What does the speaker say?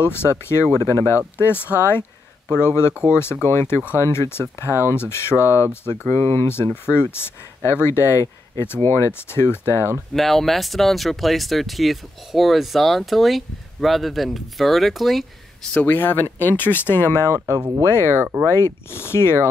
Loafs up here would have been about this high, but over the course of going through hundreds of pounds of shrubs, legumes, and fruits every day, it's worn its tooth down. Now, mastodons replace their teeth horizontally rather than vertically, so we have an interesting amount of wear right here.